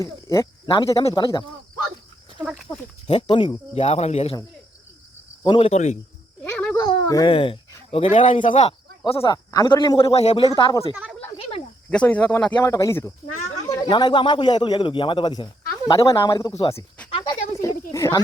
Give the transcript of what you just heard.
এ না, আমি যাইতাম, দোকানে যাইতাম। হ্যাঁ, তো নিগু যা, এখন আমি লিয়া গেছিলাম অনু বলে তোর রেগু। হ্যাঁ, ওকে দেখ নি চাচা, ও চাচা, আমি তোর লিমু করে কয় হে বলে তার পড়ছে। গেছো নি চাচা? তোমার নাতি আমার টকাই লিছে তো। না না, এগু আমার কইয়া এত লিয়া গেল কি, আমার তোর দিছে না। বাদে কয় না, আমার তো কিছু আছে। আমি।